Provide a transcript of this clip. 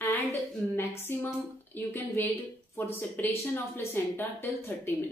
And maximum you can wait for the separation of placenta till 30 minutes.